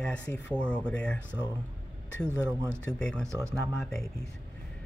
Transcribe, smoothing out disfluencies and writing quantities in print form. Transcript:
I see four over there, so two little ones, two big ones, so it's not my babies.